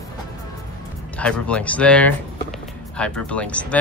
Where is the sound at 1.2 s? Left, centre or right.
Centre.